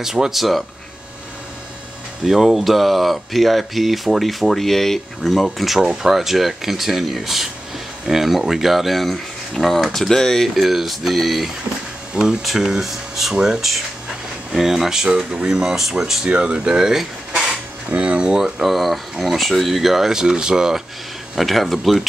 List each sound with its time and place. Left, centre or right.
0.0 s speech: centre
2.2 s speech: centre
5.8 s speech: centre
12.2 s speech: centre
17.8 s speech: right
18.6 s speech: centre
21.4 s speech: centre